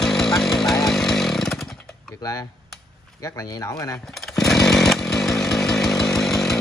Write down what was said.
Bắt lại, giật lại, rất là nhẹ nổ rồi nè.